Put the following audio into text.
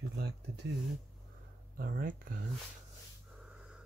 You'd like to do. Alright guys.